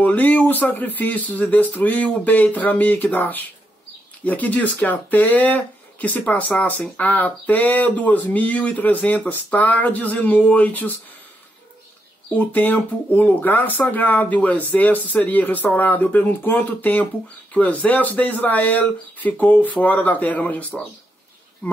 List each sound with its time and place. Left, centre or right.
0.0 s speech: left
12.4 s speech: left